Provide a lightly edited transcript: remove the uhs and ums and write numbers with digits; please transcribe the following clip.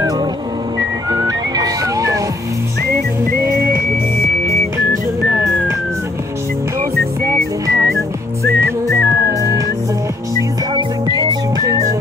She got cherry lips, angel eyes. She knows exactly how to tantalize. She's out to get you, danger.